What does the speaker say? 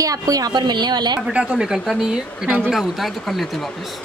ये आपको यहाँ पर मिलने वाला है। कटा तो निकलता नहीं है, कटा फटा होता है तो कर लेते हैं वापस।